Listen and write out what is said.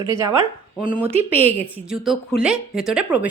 যাওয়ার অনুমতি পেয়ে গেছি, জুতো খুলে ভেতরে প্রবেশ।